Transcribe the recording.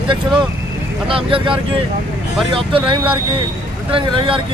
అధ్యక్షులు అన్న అంజద్ గారికి మరియు అబ్దుల్ రహీం గారికి, రుద్రంగి రవి గారికి.